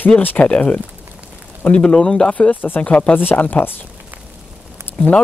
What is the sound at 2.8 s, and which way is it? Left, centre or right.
Speech, left.